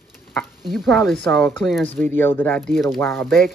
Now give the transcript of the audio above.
You probably saw a clearance video that I did a while back.